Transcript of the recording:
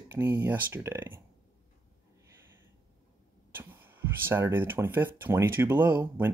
Stickney yesterday. Saturday the 25th, 22 below, went